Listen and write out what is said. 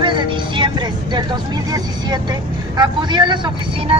De diciembre del 2017, acudí a las oficinas.